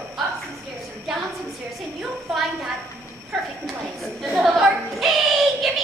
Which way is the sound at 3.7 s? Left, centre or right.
Centre.